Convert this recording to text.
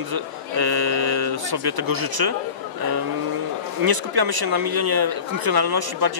sobie tego życzy. Nie skupiamy się na milionie funkcjonalności, bardziej.